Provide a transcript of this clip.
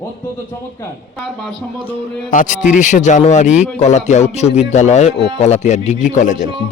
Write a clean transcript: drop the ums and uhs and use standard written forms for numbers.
অত্যন্ত চমৎকার। আজ 30শে জানুয়ারি কলাতিয়া উচ্চ বিদ্যালয় ও কলাতিয়া ডিগ্রি কলেজের।